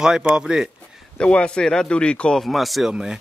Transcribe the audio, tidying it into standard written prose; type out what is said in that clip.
Hype off of that. That's why I said I do these cars for myself, man.